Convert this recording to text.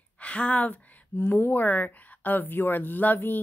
Have more of your loving.